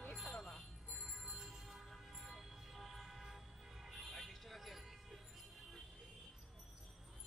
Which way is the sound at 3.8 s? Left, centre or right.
Centre.